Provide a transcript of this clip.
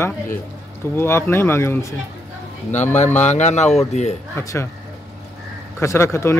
जी। तो वो आप नहीं मांगे उनसे? ना मैं मांगा ना वो दिए। अच्छा, खसरा खतौनी।